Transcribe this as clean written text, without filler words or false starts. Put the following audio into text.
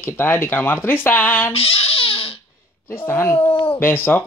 Kita di kamar Tristan. Tristan, besok.